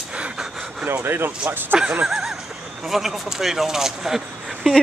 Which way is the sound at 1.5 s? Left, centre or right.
Right.